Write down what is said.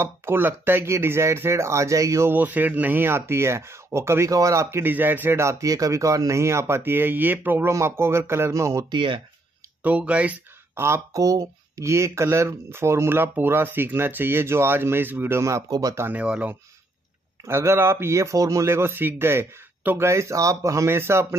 आपको लगता है कि डिज़ायर्ड शेड आ जाएगी और वो शेड नहीं आती है, और कभी कभार आपकी डिज़ायर्ड शेड आती है, कभी कभार नहीं आ पाती है, ये प्रॉब्लम आपको अगर कलर में होती है तो गाइस आपको ये कलर फॉर्मूला पूरा सीखना चाहिए जो आज मैं इस वीडियो में आपको बताने वाला हूँ। अगर आप ये फॉर्मूले को सीख गए तो गाइस आप हमेशा अपने